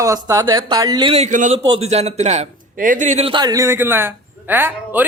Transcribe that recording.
അവസ്ഥ. അതെ, തള്ളി നിൽക്കുന്നത് പൊതുജനത്തിനെ. ഏത് രീതിയിൽ തള്ളി നിൽക്കുന്ന? ഒരു